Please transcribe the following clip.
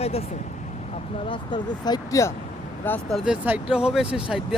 আপনার রাস্তার যে সাইডটা হবে সেই সাইড দিয়ে।